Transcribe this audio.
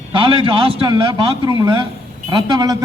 College ஹாஸ்டல்ல பாத்ரூம்ல ரத்த வெள்ளத்தை.